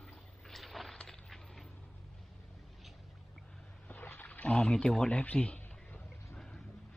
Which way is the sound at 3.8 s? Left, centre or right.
Left.